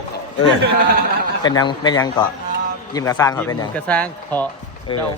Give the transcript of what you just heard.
เออ เป็นหยัง เป็นหยังเกาะ ยิ้มกะซ่างเขาเป็นหยัง ยิ้มกะซ่างเถาะ เออ เจ้า